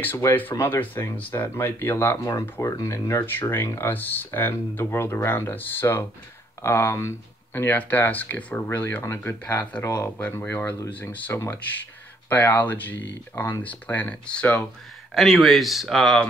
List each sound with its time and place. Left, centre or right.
0.3 s speech: left
8.6 s speech: left; by 14.6 s centre
15.1 s speech: centre